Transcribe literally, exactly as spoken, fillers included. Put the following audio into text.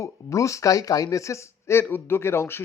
Blue sky কাইনেসেস এর উদ্যোগের অংশ।